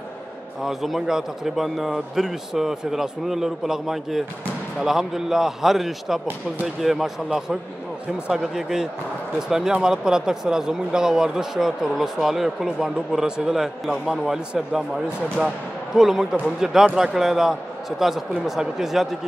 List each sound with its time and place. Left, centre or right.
0.6 s speech: centre